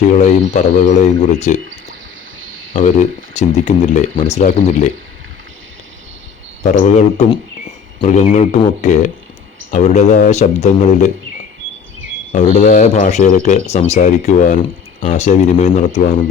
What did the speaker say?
പക്ഷികളെയും പറവകളെയും കുറിച്ച് അവർ ചിന്തിക്കുന്നില്ലേ, മനസ്സിലാക്കുന്നില്ലേ? പറവകൾക്കും മൃഗങ്ങൾക്കുമൊക്കെ അവരുടേതായ ശബ്ദങ്ങളിൽ അവരുടേതായ ഭാഷയിലൊക്കെ സംസാരിക്കുവാനും ആശയവിനിമയം നടത്തുവാനും.